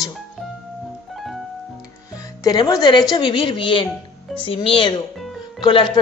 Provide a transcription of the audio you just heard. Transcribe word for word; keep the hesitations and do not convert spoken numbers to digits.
Tenemos derecho a vivir bien, sin miedo, con las